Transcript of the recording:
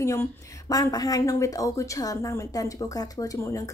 ខ្ញុំបានបង្ហាញក្នុងវីដេអូគឺច្រើនណាស់មែនតើចំពោះការធ្វើជាមួយនឹង។